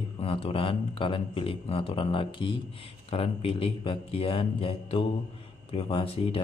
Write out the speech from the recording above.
Pengaturan, kalian pilih pengaturan lagi, kalian pilih bagian yaitu privasi.